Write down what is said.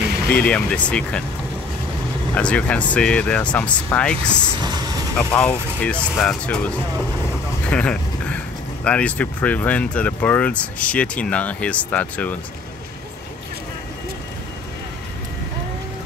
William II. As you can see, there are some spikes above his statues. That is to prevent the birds shitting on his statues.